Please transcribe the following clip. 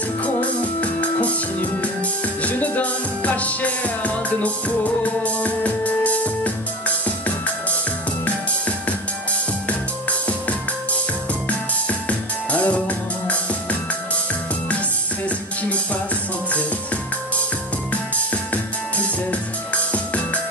Qu'on continue, je ne donne pas cher de nos peaux. Alors, qui sait ce qui nous passe en tête? Peut-être.